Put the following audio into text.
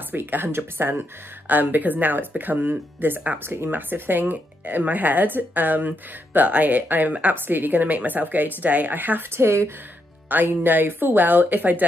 Week 100%, because now it's become this absolutely massive thing in my head. But I'm absolutely going to make myself go today. I have to. I know full well if I